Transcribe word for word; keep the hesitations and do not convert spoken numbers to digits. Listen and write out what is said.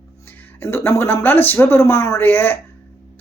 இந்த நமக்கு நம்மளால் சிவபெருமானுடைய.